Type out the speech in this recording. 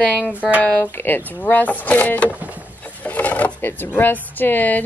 Thing broke. It's rusted. It's rusted.